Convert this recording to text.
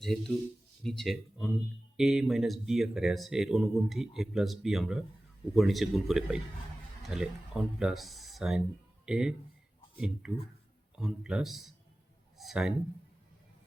যেহেতু নিচে ওয়ান এ minus B আকারে আছে, এর অনুবন্ধী এ প্লাস বি আমরা উপর নিচে গুণ করে পাই। তাহলে one plus sine A into one plus sine।